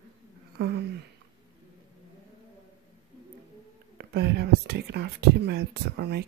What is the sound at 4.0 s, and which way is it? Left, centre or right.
Speech, right.